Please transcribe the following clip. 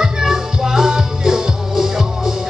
Quán điều cho.